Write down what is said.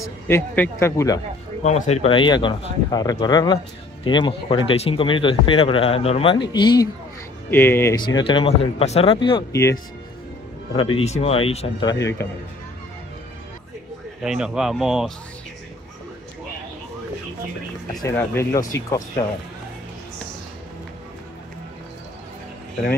Espectacular. Vamos a ir para ahí a recorrerla. Tenemos 45 minutos de espera para normal y si no tenemos el pase rápido y es rapidísimo, ahí ya entras directamente. Y ahí nos vamos hacia la Velocicoaster.